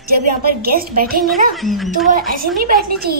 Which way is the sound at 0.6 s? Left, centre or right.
Right.